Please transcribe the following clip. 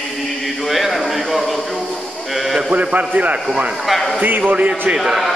Di dove era, non mi ricordo più. Da quelle parti là comunque, Tivoli eccetera.